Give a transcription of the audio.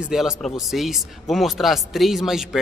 Delas para vocês, vou mostrar as três mais de perto.